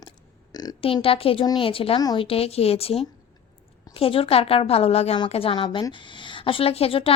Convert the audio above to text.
3টা খেজুর নিয়েছিলাম, ওইটাই খেয়েছি। খেজুর কার কার ভালো লাগে আমাকে জানাবেন। আসলে খেজুরটা।